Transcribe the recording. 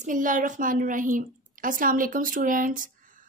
बिस्मिल्लाहिर्रहमानिर्रहीम। अस्सलाम वालेकुम स्टूडेंट्स।